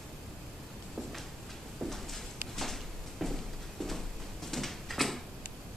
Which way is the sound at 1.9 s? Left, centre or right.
Centre.